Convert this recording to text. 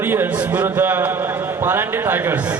Warriors विरुद्ध Palande tigers.